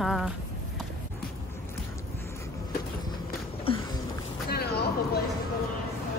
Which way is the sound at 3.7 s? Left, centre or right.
Centre.